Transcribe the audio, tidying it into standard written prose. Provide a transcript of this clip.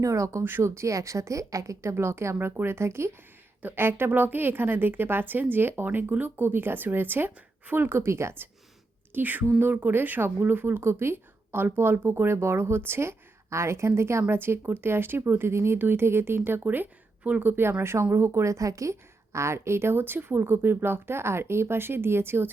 রকম সবজি একসাথে এক একটা ব্লকে আমরা করে থাকি। তো একটা ব্লকে এখানে দেখতে পাচ্ছেন যে অনেকগুলো কপি গাছ রয়েছে, ফুলকপি গাছ। কি সুন্দর করে সবগুলো ফুলকপি অল্প অল্প করে বড় হচ্ছে। আর এখান থেকে আমরা চেক করতে আসছি, প্রতিদিনই 2 থেকে 3টা করে ফুলকপি আমরা সংগ্রহ করে থাকি। আর এইটা হচ্ছে ফুলকপির ব্লকটা। আর এই পাশে দিয়েছি হচ্ছে।